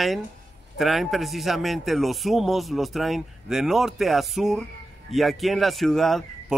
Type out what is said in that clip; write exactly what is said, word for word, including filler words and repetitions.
Traen precisamente los humos, los traen de norte a sur, y aquí en la ciudad.